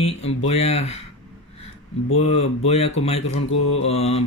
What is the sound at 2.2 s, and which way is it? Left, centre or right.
Speech, centre.